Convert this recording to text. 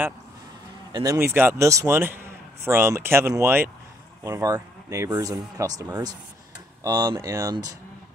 And then we've got this one from Kevin White, one of our neighbors and customers. And